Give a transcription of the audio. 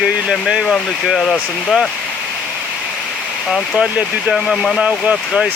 Köy ile Meyvanlı Köy arasında Antalya Düden ve Manavgat Kayseri.